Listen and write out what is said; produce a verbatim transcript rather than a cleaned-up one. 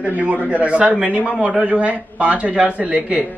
Minimum order क्या रहेगा? Sir minimum order जो है पाँच हजार से लेके।